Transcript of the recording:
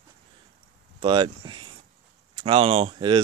But I don't know, it is.